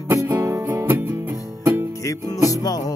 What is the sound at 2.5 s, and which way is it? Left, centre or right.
Music, left.